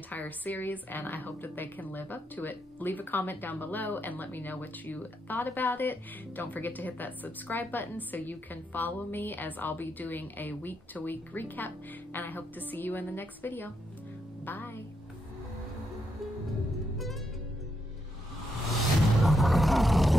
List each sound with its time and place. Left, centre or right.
0.1 s speech: left
18.8 s music: centre